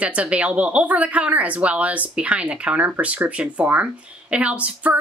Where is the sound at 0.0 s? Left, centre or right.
Right.